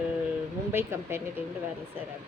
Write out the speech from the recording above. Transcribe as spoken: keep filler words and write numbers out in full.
மும்பை கம்பெனிலேருந்து வேலை செய்கிறாங்க.